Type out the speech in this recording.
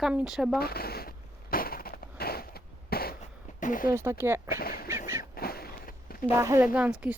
Trzeba. Bo to jest takie da elegancki.